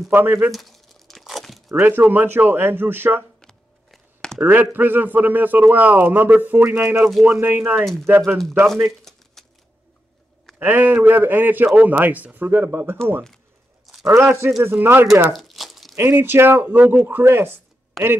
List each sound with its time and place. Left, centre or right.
0.1 s a man's voice: right
0.5 s crumpling: centre
1.8 s a man's voice: right
3.3 s a sound: centre
4.4 s a man's voice: right
7.8 s speech: centre
8.6 s a sound: centre
10.6 s a man's voice: right
14.1 s a man's voice: right
15.3 s a sound: centre
16.0 s a man's voice: right
17.0 s a man's voice: right
18.0 s speech: centre